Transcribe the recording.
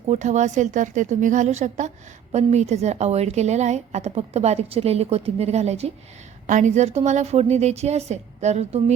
कूट हवं असेल तर ते तुम्ही घालू शकता, पण मी इथे जर अवॉइड केलेलं आहे. आता फक्त बारीक चिरलेली कोथिंबीर घालायची आणि जर तुम्हाला फोडणी द्यायची असेल तर तुम्ही.